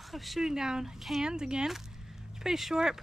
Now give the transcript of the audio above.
Of shooting down cans again. It's pretty short.